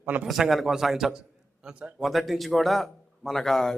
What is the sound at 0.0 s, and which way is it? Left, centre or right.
Speech, right.